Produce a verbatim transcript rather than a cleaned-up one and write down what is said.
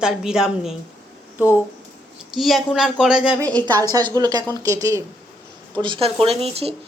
তার বিরাম নেই। তো কি এখন আর করা যাবে, এই তালশাঁসগুলোকে এখন কেটে পরিষ্কার করে নিয়েছি।